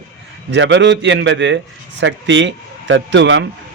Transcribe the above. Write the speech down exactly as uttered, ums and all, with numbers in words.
ஜபரூத் என்பது சக்தி, தத்துவம்.